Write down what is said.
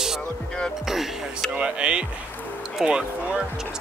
Looking good. Okay, so at 8, 4, 4.